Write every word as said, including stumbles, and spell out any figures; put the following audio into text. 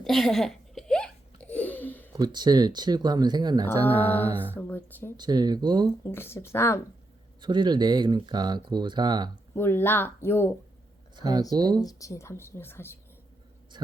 구칠, 칠구 하면 생각나잖아. 아, 진짜 뭐였지? 칠구, 육십삼. 소리를 내. 그러니까 구사, 몰라요. 사구, 이십칠, 삼십육, 사십이.